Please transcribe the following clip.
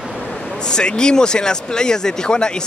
Seguimos en las playas de Tijuana y